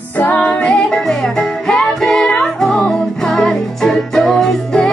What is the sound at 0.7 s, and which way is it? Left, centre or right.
Music, centre.